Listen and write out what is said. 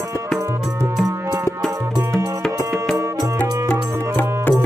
(no speech)